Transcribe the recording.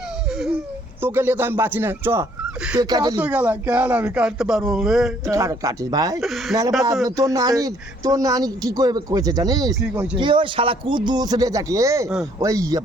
তোকে নিয়ে তো আমি বাঁচি না, চ তুই কাটলি। এত গেলা কেন আমি কাটতে পারবো রে? তুই কাটিস ভাই, নাহলে তোর নানি কি কইছে জানিস? কি কইছে? কি ওই শালা কুদ্দুস রে যাকে ওই।